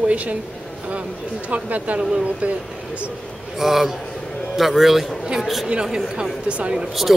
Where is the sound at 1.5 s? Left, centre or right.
Right.